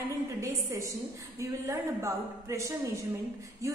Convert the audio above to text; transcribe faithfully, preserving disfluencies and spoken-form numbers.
And in today's session, we will learn about pressure measurement using